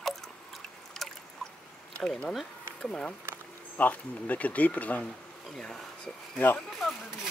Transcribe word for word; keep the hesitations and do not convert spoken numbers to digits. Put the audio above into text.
Allee mannen, kom aan. Ach, een beetje dieper dan. Ja, zo. Ja.